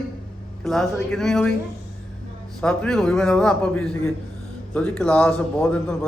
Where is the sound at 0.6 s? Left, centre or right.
Centre.